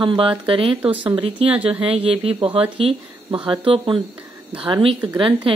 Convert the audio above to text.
हम बात करें तो स्मृतियां जो हैं ये भी बहुत ही महत्वपूर्ण धार्मिक ग्रंथ हैं।